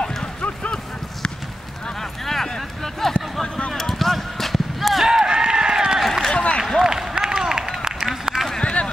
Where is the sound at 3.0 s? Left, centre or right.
Centre.